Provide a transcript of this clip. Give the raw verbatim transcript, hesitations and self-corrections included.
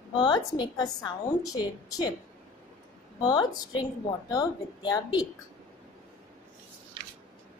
Birds make a sound chirp chirp. Birds drink water with their beak.